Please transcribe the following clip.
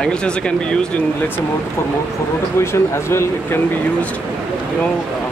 Angle sensor can be used in, let's say, for rotor position as well. It can be used, you know,